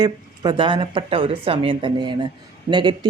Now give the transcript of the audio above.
പ്രധാനപ്പെട്ട ഒരു സമയം തന്നെയാണ്. നെഗറ്റീവ്.